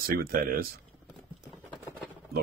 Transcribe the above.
See what that is.